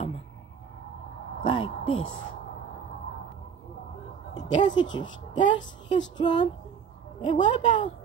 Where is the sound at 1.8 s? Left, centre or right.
Left.